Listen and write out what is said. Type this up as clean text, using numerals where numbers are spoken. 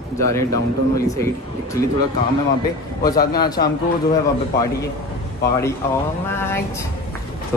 जा रहे हैं डाउनटाउन वाली साइड, एक्चुअली थोड़ा काम है वहाँ पे, और साथ में आज शाम को जो है वहाँ पे पार्टी है, party all night.